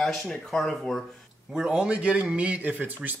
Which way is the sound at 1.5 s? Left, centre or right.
Centre.